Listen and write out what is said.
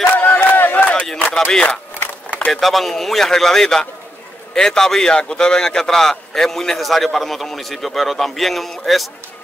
Nuestra vía, que estaban muy arregladitas. Esta vía que ustedes ven aquí atrás es muy necesaria para nuestro municipio, pero también es